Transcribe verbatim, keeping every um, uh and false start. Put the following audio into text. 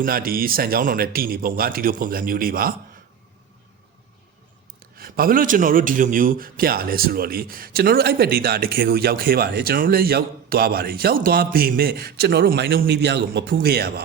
နဒီစံချောင်းတော်နဲ့တည်နေပုံကဒီလိုပုံစံမျိုးလေးပါ။ဘာဖြစ်လို့ကျွန်တော်တို့ဒီလိုမျိုးပြရလဲဆိုတော့လေကျွန်တော်တို့အဲ့ဘက်ဒေသတကယ်ကိုရောက်ခဲပါတယ်ကျွန်တော်တို့လည်းရောက်သွားပါတယ်ရောက်သွားပေမဲ့ကျွန်တော်တို့မိုင်းတုံးနှီးပြားကိုမဖူးခဲ့ရပါ။